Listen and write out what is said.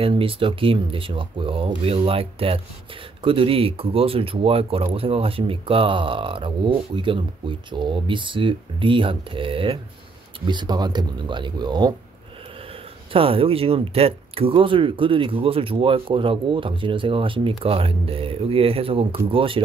And Mr. Kim 대신 왔고요. Will like that. 그들이 그것을 좋아할 거라고 생각하십니까? 라고 의견을 묻고 있죠. 미스 리한테, 미스 박한테 묻는 거 아니고요. 자, 여기 지금 that 그것을 그들이 그것을 좋아할 거라고 당신은 생각하십니까? 했는데 여기에 해석은 그것이라.